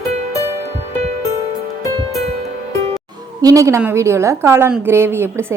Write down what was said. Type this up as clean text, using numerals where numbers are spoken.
இன்றைக்கி நம்ம வீடியோவில் காளான் கிரேவி எப்படி